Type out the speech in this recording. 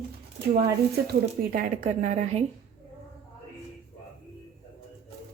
ज्वारीचं थोडं पीठ ॲड करणार आहे.